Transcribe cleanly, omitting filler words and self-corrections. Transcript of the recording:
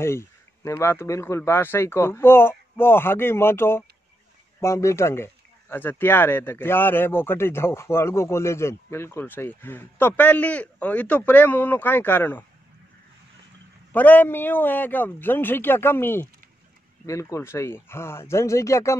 है ही। नहीं, बात बिल्कुल बात सही को। वो हागी माचो बां बेटा के। अच्छा, तैयार है तक। तैयार है, वो कठी जाओ, अळगो कॉलेज है। बिल्कुल सही। तो पहली इतो प्रेम होणो काई कारण हो? प्रेम यूं है कि जनसंख्या कम ही। बिल्कुल सही। हाँ, जनसंख्या कम।